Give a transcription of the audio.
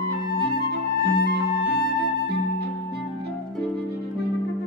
(no speech)